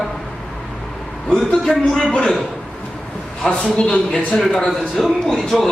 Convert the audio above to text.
어떻게 물을 버려도 하수구든 개천을 따라서 전부 이쪽으로.